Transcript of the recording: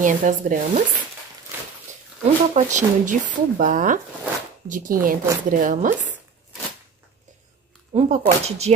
500 gramas. Um pacotinho de fubá de 500 gramas. Um pacote de